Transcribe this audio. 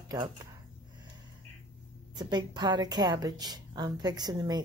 Up. It's a big pot of cabbage. I'm fixing to make.